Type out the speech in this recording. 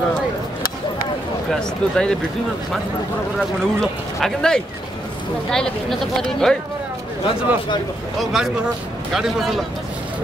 कस्तो दाइले भेट्नु माथिबाट कुरा गरिरहेको भने उ ल हाकिम दाइ। दाइले भेट्न त पर्यो नि। है जान्छु ल। गाडी बस, गाडी बस ल।